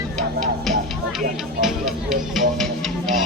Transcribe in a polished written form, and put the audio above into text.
ศาลาการเปรียญ ขอเรียนเชิญพ่อแม่พี่น้อ